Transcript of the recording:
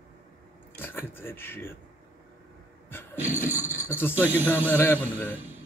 Look at that shit. That's the second time that happened today.